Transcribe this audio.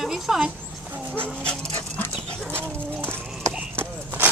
You're fine.